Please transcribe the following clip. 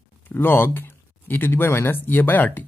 Log e to the power minus Ea by RT.